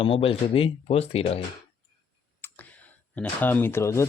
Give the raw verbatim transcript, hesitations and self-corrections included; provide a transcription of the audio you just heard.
Mobile સુધી પહોંચતી રહે. અને હા મિત્રો, જો.